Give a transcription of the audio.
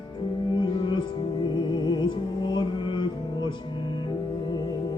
주 예수 전에 가시오.